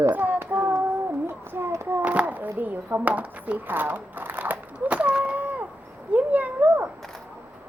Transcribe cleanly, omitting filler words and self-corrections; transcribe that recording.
ชากรนิชากรเออดีอยู่เขามองสีขาว นิชา ยิ้มยังลูก